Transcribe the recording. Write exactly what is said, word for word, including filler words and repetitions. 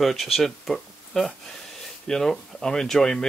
Purchase it, but uh, you know, I'm enjoying.